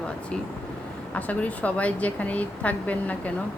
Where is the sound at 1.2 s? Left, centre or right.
Left.